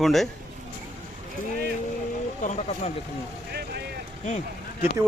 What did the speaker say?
खोंड आहे? कर्नाटकात आणले. किती?